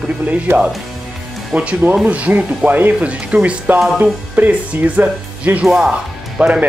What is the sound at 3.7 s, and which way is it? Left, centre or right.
Speech, centre.